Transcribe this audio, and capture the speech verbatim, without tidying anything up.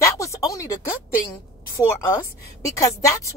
That was only the good thing for us, because that's